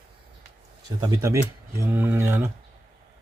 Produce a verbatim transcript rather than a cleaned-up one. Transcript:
Sa tabi-tabi, yung ano.